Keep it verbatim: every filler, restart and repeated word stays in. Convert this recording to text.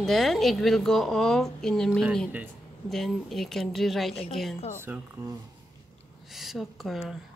Then it will go off in a minute. Hey, hey. Then you can rewrite again. Circle. Circle.